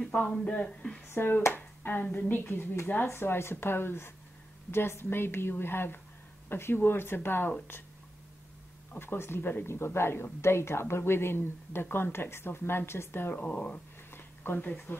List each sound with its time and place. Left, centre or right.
0.2 s speech: left
1.0 s speech: left
1.5 s a sound: left
2.0 s a woman's voice: left
8.9 s a woman's voice: left
9.7 s a woman's voice: left
13.3 s speech: left
14.1 s a sound: left